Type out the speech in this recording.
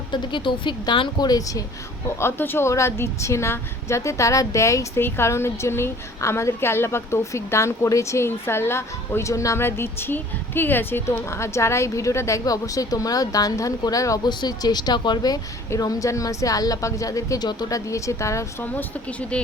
তাদেরকে তৌফিক দান করেছে, অথচ ওরা দিচ্ছে না, যাতে তারা দেয় সেই কারণের জন্যেই আমাদেরকে আল্লাহ পাক তৌফিক দান করেছে ইনশাল্লাহ, ওই জন্য আমরা দিচ্ছি, ঠিক আছে। তো যারা এই ভিডিওটা দেখবে অবশ্যই তোমরাও দান ধান করার অবশ্যই চেষ্টা করবে। এই রমজান মাসে আল্লাহ পাক যাদেরকে যতটা দিয়েছে তারা সমস্ত কিছুতেই।